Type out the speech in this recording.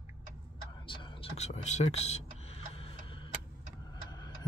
97656.